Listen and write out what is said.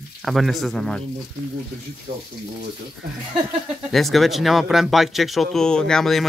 Абе не се знам. Днеска вече няма да правим bike check, защото няма да има.